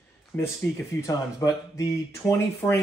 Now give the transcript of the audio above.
Misspeak a few times, but the 20 frame.